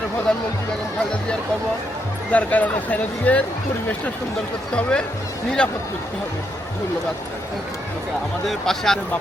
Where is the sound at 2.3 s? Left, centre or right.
Centre.